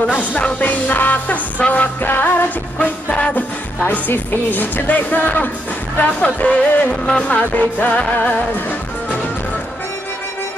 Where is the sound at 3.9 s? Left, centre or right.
Left.